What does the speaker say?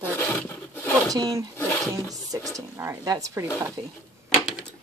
13, 14, 15, 16. All right, that's pretty puffy.